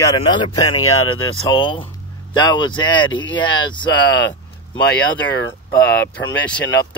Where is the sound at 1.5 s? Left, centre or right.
Centre.